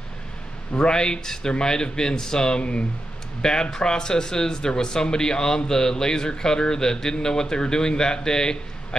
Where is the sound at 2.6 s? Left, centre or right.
Left.